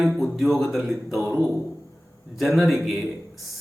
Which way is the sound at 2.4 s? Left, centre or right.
Centre.